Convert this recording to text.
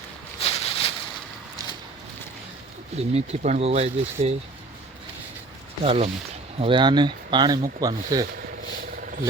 આપણી મેથી પણ વવાઈ જશે. ચાલો મિત્રો, હવે આને પાણી મૂકવાનું છે. એટલે.